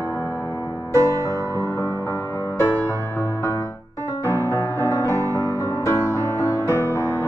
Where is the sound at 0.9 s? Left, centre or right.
Right.